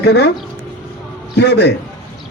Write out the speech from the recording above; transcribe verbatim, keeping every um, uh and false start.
কেন কি হবে?